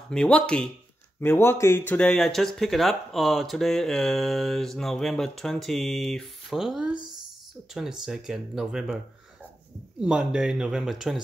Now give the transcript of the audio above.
Milwaukee. Milwaukee today I just picked it up. Today is November 21st, 22nd, November, Monday, November 22nd.